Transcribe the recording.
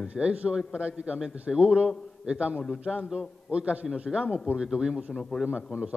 Eso es prácticamente seguro, estamos luchando, hoy casi no llegamos porque tuvimos unos problemas con los